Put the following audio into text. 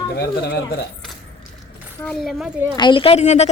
വേറെ തരാം, വേറെ തരാം. നല്ല മധുരം. അതിൽ കരിഞ്ഞതൊക്കെ.